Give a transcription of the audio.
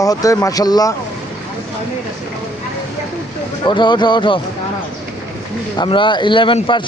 হতে মাশাল্লাহ। ওঠো ওঠো ওঠো। আমরা 11%।